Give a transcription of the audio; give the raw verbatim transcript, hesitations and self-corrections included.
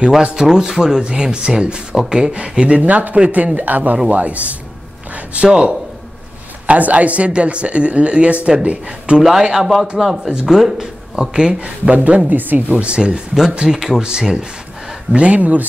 He was truthful with himself, okay? He did not pretend otherwise. So, as I said yesterday, to lie about love is good, okay? But don't deceive yourself. Don't trick yourself. Blame yourself.